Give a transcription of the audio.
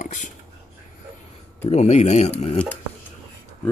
Real neat amp, man.